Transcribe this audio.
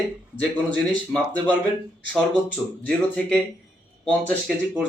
যে কোনো জিনিস মাপতে পারবেন, সর্বোচ্চ 0 থেকে 50 কেজি।